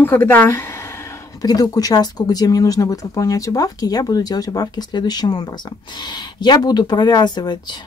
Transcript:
Когда приду к участку, где мне нужно будет выполнять убавки, я буду делать убавки следующим образом. Я буду провязывать.